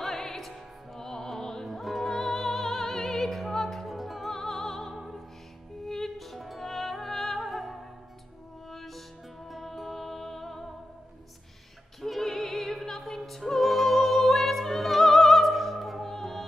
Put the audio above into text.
Fall like a cloud in gentle showers. Give nothing to its blows.